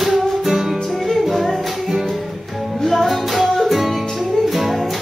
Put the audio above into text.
ดูอีกทีได้ไหม เริ่มต้นอีกทีได้ไหม